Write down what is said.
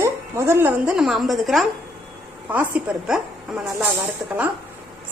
முதல்ல வந்து நம்ம 50 கிராம் பாசிப்பருப்பை நம்ம நல்லா வறுத்துக்கலாம்.